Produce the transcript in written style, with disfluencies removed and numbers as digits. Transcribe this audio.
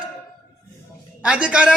अधिकाऱ्या.